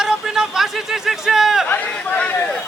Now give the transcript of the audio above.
आरोपींना फाशीची शिक्षा.